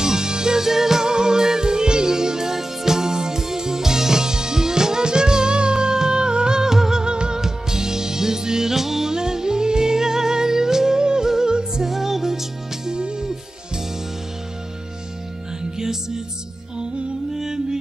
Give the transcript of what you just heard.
Is it only me that takes you as you are? Is it only me and you tell the truth? I guess it's only me.